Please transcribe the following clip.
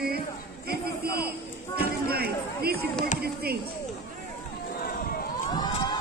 NCC Scout and Guides, please report to the stage.